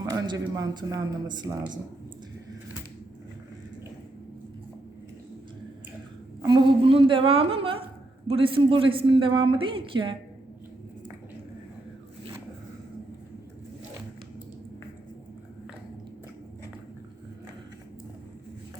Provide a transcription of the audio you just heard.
Önce bir mantığını anlaması lazım. Ama bu bunun devamı mı? Bu resim bu resmin devamı değil ki.